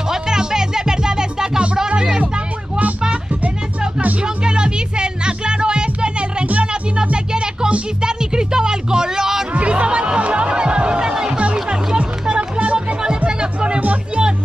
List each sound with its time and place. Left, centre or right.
0.1 s music: right
4.2 s music: right
8.0 s music: right
9.5 s music: right
12.0 s music: right
12.7 s music: right